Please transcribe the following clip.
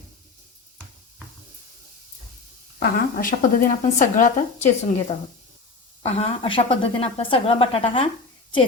पहा, अशा पद्धतीने आपण सगळं आता चेचून घेत आहोत. पहा, अशा पद्धतीने आपला सगळा बटाटा हा.